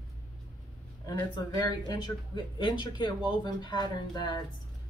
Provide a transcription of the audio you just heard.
And it's a very intricate woven pattern that